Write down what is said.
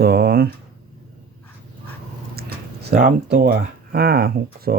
2 สามตัว 562